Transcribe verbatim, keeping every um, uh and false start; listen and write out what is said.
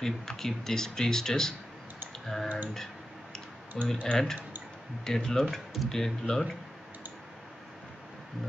Keep, keep this pre-stress, and we will add dead load, dead load.